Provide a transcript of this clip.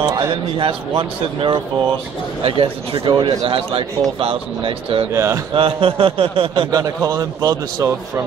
And then he has one set Mirror Force, I guess the Tragoedia that has like 4,000 next turn. Yeah. I'm gonna call him Bulbasaur from